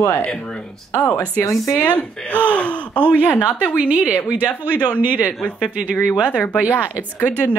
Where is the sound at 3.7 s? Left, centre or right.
Right.